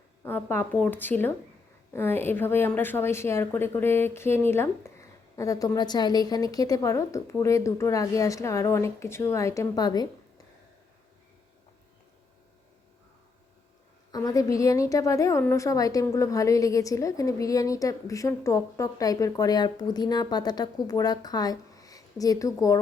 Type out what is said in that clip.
পাঁপড় ছিল। এভাবেই আমরা সবাই শেয়ার করে করে খেয়ে নিলাম। তা তোমরা চাইলে এখানে খেতে পারো। দুপুরে 2টোর আগে আসলে আরও অনেক কিছু আইটেম পাবে। আমাদের বিরিয়ানিটা বাদে অন্য সব আইটেমগুলো ভালোই লেগেছিলো। এখানে বিরিয়ানিটা ভীষণ টক টক টাইপের করে, আর পুদিনা পাতাটা খুব ওরা খায়, যেহেতু গরম।